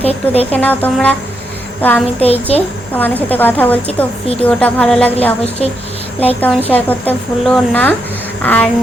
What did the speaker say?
একটু দেখে নাও তোমরা। তো আমি তো এই যে তোমাদের সাথে কথা বলছি। তো ভিডিওটা ভালো লাগলে অবশ্যই like, comment, share করতে ভুলো না। আর।